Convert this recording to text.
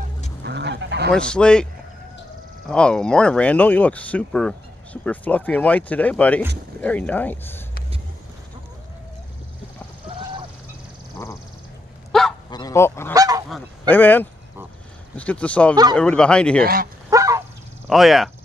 Morning, Slate. Oh, morning, Randall. You look super, super fluffy and white today, buddy. Very nice. Oh, hey, man. Let's get this all, everybody behind you here. Oh, yeah.